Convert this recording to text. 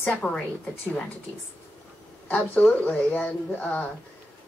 Separate the two entities. Absolutely. And